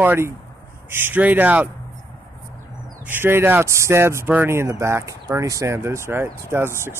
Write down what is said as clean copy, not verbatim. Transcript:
Party straight out stabs Bernie in the back. Bernie Sanders, right? 2016.